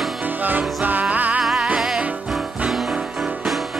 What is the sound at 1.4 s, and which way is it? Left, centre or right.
Music, centre.